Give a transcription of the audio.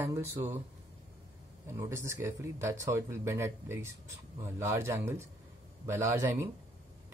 Angle. So notice this carefully, that's how it will bend at very large angles. By large I mean